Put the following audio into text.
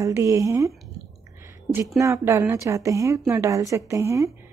डाल दिए हैं। जितना आप डालना चाहते हैं उतना डाल सकते हैं।